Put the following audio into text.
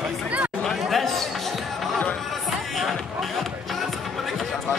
Plads.